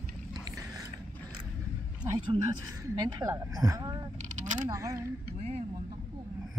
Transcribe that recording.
아이 존나 멘탈 나갔다. 왜 나갈래? 왜 뭔다고?